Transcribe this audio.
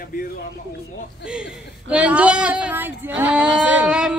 Biru sama ungu. Lanjut.